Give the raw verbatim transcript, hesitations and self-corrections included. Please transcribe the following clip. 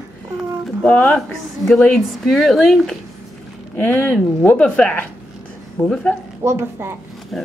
The box, Gallade Spirit Link, and Wobbuffet. Wobbuffet? Wobbuffet.